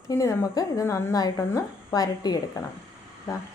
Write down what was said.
ഇനി നമുക്ക് ഇത് നന്നായിട്ടൊന്ന് വരട്ടിയെടുക്കണം.